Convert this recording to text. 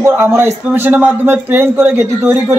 আমরা স্প্রে মেশিনের মাধ্যমে পেইন্ট করে গেটটি তৈরি করি।